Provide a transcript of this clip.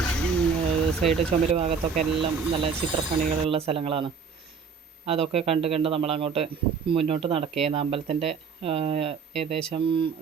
Side ചുമര് ഭാഗത്തൊക്കെ എല്ലാം നല്ല ചിത്രപ്പണികളുള്ള സ്ഥലങ്ങളാണ്. അതൊക്കെ കണ്ട് കണ്ട് നമ്മളങ്ങോട്ട് മുന്നോട്ട് നടക്കുകയാണ്. അമ്പലത്തിന്റെ ഏകദേശം.